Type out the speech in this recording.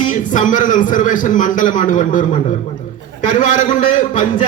സംവരണ റിസർവേഷൻ മണ്ഡലമാണ് വണ്ടൂർ മണ്ഡലം. കരുവാരകുണ്ട്.